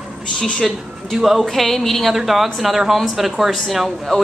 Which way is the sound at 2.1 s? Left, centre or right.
Centre.